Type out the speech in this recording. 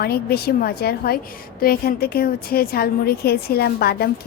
অনেক বেশি মজার হয়। তো এখান থেকে হচ্ছে ঝালমুড়ি খেয়েছিলাম, বাদাম।